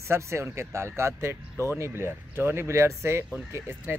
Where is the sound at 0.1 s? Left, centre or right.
Right.